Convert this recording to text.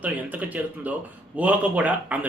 ఎంతకు చేరుతుందో ఊహకు కూడా అందడం.